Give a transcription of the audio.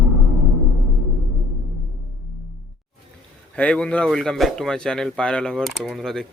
হ্যাঁ বন্ধুরা, welcome back to my channel Payra Lover. তো বন্ধুরা দেখতে